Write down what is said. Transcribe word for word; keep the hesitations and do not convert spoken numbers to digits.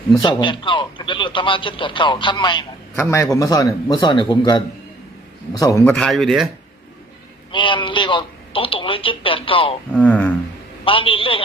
เมื่อเช้าผม แปดเก้าทะเบียนรถอาตมาเจ็ดแปดเก้าคันใหม่น่ะ คันใหม่ผมเมื่อเช้าเนี่ยเมื่อเช้าเนี่ยผมก็เมื่อเช้าผมก็ทายอยู่เด้ แม่นเลขออกตรงๆเลยเจ็ดแปดเก้า อ่า มานี่เลข